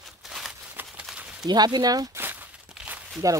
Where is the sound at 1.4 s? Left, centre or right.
Right.